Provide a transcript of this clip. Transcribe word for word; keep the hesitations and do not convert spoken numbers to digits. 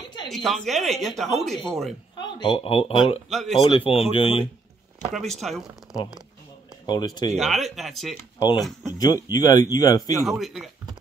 He can't get it. You have to hold it for him. Hold it. Hold, hold, hold, Like this, hold it for him, Junior. hold it, hold it. Grab his tail. Oh. Hold his tail. Got it? That's it. Hold him. You gotta, you gotta feed him. Hold it.